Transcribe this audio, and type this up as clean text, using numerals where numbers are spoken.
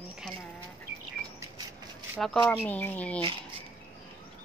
มีคะน้า แล้วก็มี